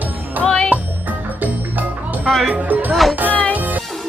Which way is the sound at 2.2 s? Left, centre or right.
Centre.